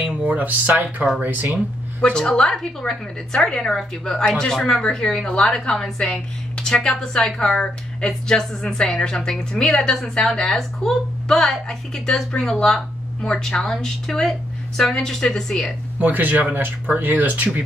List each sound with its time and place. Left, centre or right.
0.0 s speech: right
2.1 s a woman's voice: centre
16.0 s speech: right